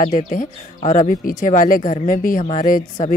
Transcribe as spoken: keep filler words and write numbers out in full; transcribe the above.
देते हैं। और अभी पीछे वाले घर में भी हमारे सभी।